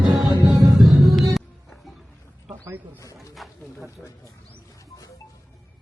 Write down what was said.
5 crores.